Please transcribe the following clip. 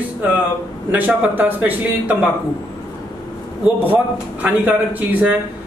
नशा पत्ता, स्पेशली तंबाकू, वो बहुत हानिकारक चीज़ है।